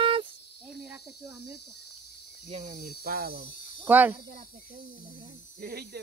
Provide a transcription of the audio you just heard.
Ey, mira qué chiva milpa. Bien enmilpada, vamos. ¿Cuál?